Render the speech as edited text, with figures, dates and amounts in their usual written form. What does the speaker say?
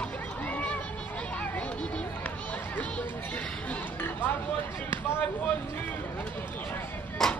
5-1-2, 5-1-2.